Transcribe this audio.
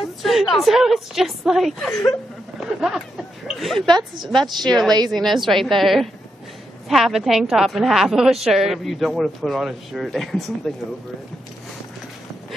So it's just like, that's sheer laziness right there. It's half a tank top and half of a shirt. Whenever you don't want to put on a shirt and something over it.